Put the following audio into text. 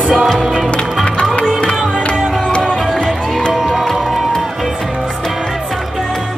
So I only know I never wanna let you go. 'Cause you started something.